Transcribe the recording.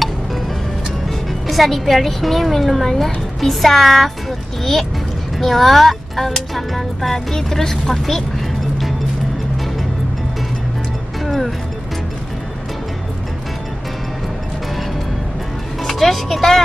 Bisa dipilih nih minumannya, bisa fruity, Milo, sama lupa lagi, terus kopi. Terus kita